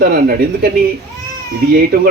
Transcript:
అన్నాడు. ఎందుకని? ఇది చేయటం కూడా.